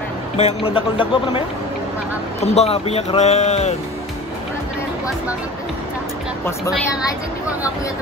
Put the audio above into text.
Banyak meledak-ledak apa namanya? Kembang apinya keren. Keren, puas banget deh, pecah-pecah. Puas banget. Sayang aja juga nggak punya.